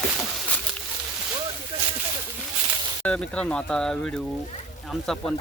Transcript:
तर मित्रांनो, आता व्हिडिओ आमचा पण.